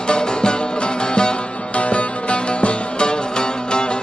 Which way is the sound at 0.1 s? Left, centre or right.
Left.